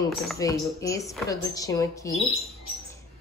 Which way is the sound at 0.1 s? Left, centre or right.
Centre.